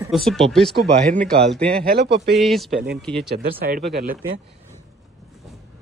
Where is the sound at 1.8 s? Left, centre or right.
Right.